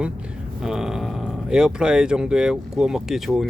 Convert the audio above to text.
에어프라이 정도에 구워 먹기 좋은.